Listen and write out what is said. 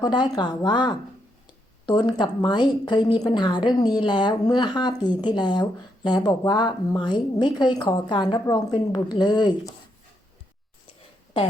ก็ได้กล่าวว่า ตนกับไมค์เคยมีปัญหาเรื่องนี้แล้วเมื่อ 5 ปีที่แล้ว และบอกว่าไมค์ไม่เคยขอการรับรองเป็นบุตรเลย แต่